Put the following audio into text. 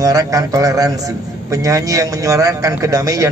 Menyuarakan toleransi, penyanyi yang menyuarakan kedamaian.